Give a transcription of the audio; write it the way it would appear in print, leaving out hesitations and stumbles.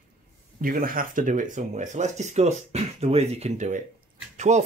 You're going to have to do it somewhere. So let's discuss the ways you can do it. 12